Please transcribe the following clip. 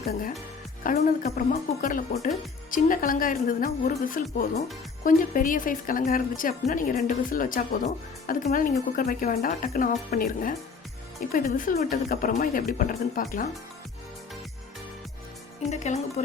கழுவுனதுக்கப்புறமா குக்கரில் போட்டு சின்ன கிழங்கா இருந்ததுன்னா ஒரு விசில் போதும். கொஞ்சம் பெரிய சைஸ் கிழங்கா இருந்துச்சு அப்படின்னா நீங்கள் 2 விசில் வச்சா போதும். அதுக்கு மேலே நீங்கள் குக்கர் வைக்க வேண்டாம், டக்குன்னு ஆஃப் பண்ணிடுங்க. இப்போ இது விசில் விட்டதுக்கப்புறமா இதை எப்படி பண்ணுறதுன்னு பார்க்கலாம். இந்த கிழங்கு.